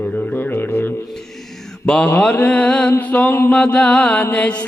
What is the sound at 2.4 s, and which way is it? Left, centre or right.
Music, left.